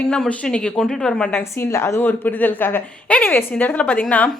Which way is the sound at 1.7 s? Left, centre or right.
Left.